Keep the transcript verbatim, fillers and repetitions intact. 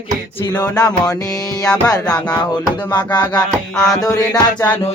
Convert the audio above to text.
ছিল না মনে, আবার রাঙা হলুদ মাখা গায়ে আদরে নাচানো।